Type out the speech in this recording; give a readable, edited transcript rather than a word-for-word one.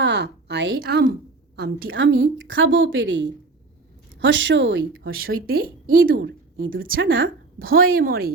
আয়ে আম, আমটি আমি খাবো পেরে। হর্ষই, হর্ষইতে ইঁদুর, ইঁদুর ছানা ভয়ে মরে।